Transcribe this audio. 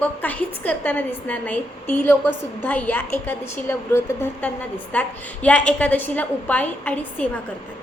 काहीच करताना दिसणार नाहीत, ती लोकंसुद्धा या एकादशीला व्रत धरताना दिसतात, या एकादशीला उपाय आणि सेवा करतात.